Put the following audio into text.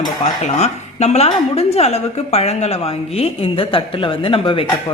நம்ம பார்க்கலாம். நம்மளால முடிஞ்ச அளவுக்கு பழங்களை வாங்கி இந்த தட்டுல வந்து நம்ம வைக்க போறோம்.